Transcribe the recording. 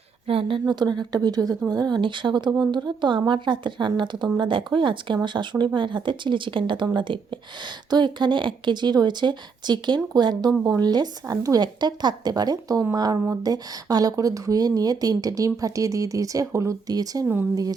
রান্নার নতুন আর একটা ভিডিওতে তোমাদের অনেক স্বাগত বন্ধুরা। তো আমার রাতের রান্না তো তোমরা দেখোই, আজকে আমার শাশুড়ি মায়ের হাতে চিলি চিকেনটা তোমরা দেখবে। তো এখানে 1 কেজি রয়েছে চিকেন, একদম বোনলেস, আর দু একটা থাকতে পারে। তো মার মধ্যে ভালো করে ধুয়ে নিয়ে 3টে ডিম ফাটিয়ে দিয়ে দিয়েছে, হলুদ দিয়েছে, নুন দিয়েছে।